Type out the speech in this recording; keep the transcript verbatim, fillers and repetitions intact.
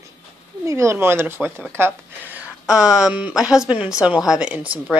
Maybe a little more than a fourth of a cup. Um, my husband and son will have it in some bread.